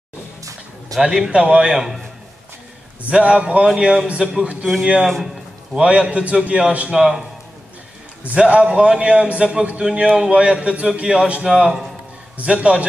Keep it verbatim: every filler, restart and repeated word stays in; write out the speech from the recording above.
غلیم ته وایم، زه افغان یم، زه پښتون یم، وایه ته څوک یې آشنا. زه افغان یم، زه پښتون یم، وایه ته څوک یې آشنا. زه تاجک.